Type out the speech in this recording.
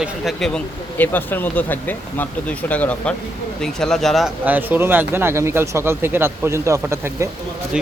থাকবে এবং এই পাঁচটার মধ্যেও থাকবে মাত্র 200 টাকার অফার। তো ইনশাল্লাহ যারা শোরুমে আসবেন, আগামীকাল সকাল থেকে রাত পর্যন্ত অফারটা থাকবে।